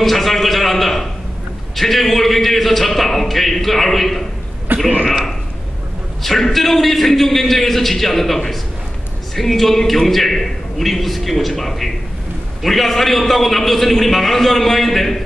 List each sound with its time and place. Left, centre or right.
0.0 s a man's voice: centre
4.7 s speech: right
6.2 s a man's voice: centre